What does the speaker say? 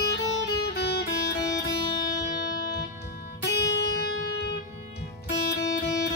(no speech)